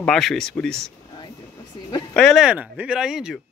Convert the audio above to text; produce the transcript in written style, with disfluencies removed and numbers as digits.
Baixo esse, por isso. Ai, então pra cima. Oi, Helena, vem virar índio.